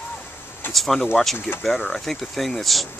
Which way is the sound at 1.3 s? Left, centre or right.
Left.